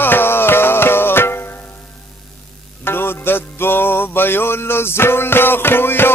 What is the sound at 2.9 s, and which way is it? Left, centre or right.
Music, left.